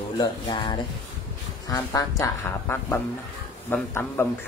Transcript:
Lợn gà đây. Tham pác chạ hả pác băm, băm tắm băm.